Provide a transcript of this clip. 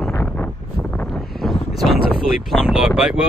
This one's a fully plumbed live bait well.